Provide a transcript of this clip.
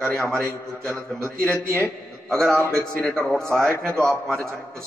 हमारे YouTube channel से मिलती रहती हैं। अगर आप वैक्सीनेटर और सहायक हैं तो आप हमारे चैनल को।